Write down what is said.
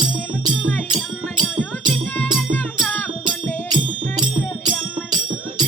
முத்துமாரி அம்மன் ஒரு சின்ன வண்ணம் காவு கொண்டேன். அம்மன்.